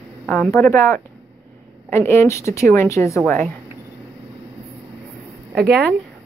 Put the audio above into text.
But about an inch to 2 inches away. Again,